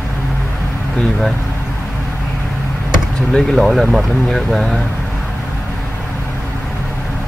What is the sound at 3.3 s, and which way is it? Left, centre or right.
Speech, centre.